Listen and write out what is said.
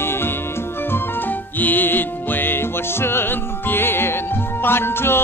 因为我身边伴着。